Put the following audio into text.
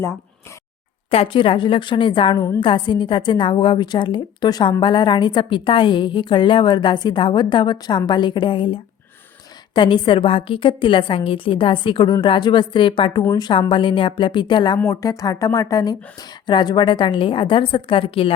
त्याची राजलक्षणे जाणून दासीने त्याचे नावगाव विचारले. तो शांबाला राणीचा पिता आहे हे कळल्यावर दासी धावत धावत शांबालेकडे गेल्या. त्यांनी सर्व हकीकत तिला सांगितली. दासीकडून राजवस्त्रे पाठवून शांबालेने आपल्या पित्याला मोठ्या थाटामाटाने राजवाड्यात आणले, आदर सत्कार केला.